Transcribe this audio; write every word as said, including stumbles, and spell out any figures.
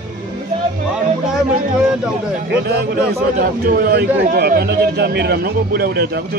Vanhu budai muitoenda kudai. Endai kudai, so takutouyawo ikoko, hapana chatichamirira, munongobuda kudai takuto.